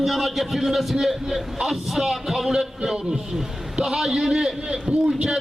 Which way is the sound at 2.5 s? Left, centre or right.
Centre.